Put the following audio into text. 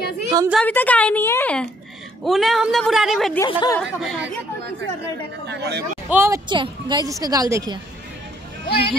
हमजा अभी तक आए नहीं है, उन्हें हमने बुरारी भेज दिया था। ओ बच्चे गाइस इसका गाल देखिए।